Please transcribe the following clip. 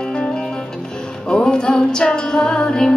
Օդան ճամփան իմ։